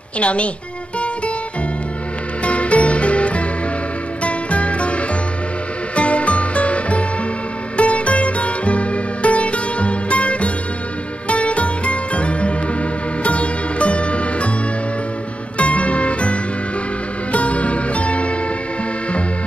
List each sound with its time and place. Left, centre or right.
0.2 s speech: left
2.4 s music: left
15.5 s music: left